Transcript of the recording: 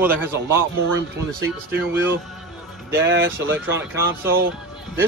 That has a lot more room between the seat and the steering wheel, dash, electronic console. This